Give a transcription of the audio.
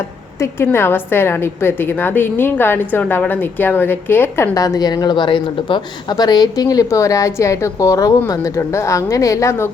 കത്തിക്കുന്ന അവസ്ഥയിലാണ് ഇപ്പോൾ എത്തിക്കുന്നത്. അത് ഇനിയും കാണിച്ചുകൊണ്ട് അവിടെ നിൽക്കുകയെന്ന് പറഞ്ഞാൽ കേൾക്കണ്ടെന്ന് ജനങ്ങൾ പറയുന്നുണ്ട് ഇപ്പോൾ. അപ്പോൾ റേറ്റിങ്ങിൽ ഇപ്പോൾ ഒരാഴ്ചയായിട്ട് കുറവും വന്നിട്ടുണ്ട്. അങ്ങനെയെല്ലാം നോക്കി.